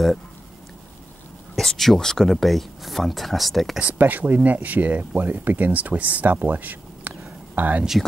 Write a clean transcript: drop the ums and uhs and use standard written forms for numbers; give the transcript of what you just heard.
It's just going to be fantastic, especially next year when it begins to establish. And you